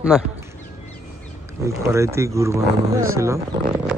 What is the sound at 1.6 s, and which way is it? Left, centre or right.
Speech, centre.